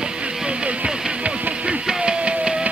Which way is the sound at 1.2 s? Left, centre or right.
Right.